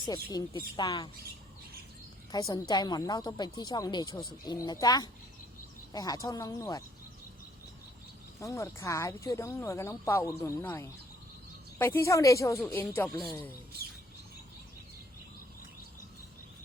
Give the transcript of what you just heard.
เสียบกิ่งติดตา ใครสนใจหมอนนอกต้องไปที่ช่องเดโชสุอินนะจ๊ะ ไปหาช่องน้องหนวด น้องหนวดขายไปช่วยน้องหนวดกับน้องปออุดหนุนหน่อย ไปที่ช่องเดโชสุอินจบเลย